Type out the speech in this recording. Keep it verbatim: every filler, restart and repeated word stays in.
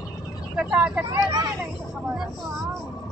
चचा चचिया नहीं। इधर तो आओ।